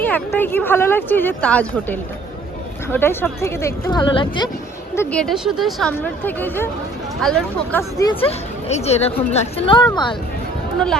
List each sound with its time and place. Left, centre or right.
0.3 s speech: centre
4.9 s speech: centre